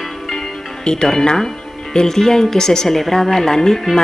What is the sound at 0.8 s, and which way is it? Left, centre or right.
Speech, left.